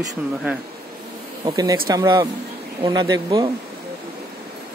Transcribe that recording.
সুন্দর। হ্যাঁ, ওকে, নেক্সট আমরা ওড়না দেখব।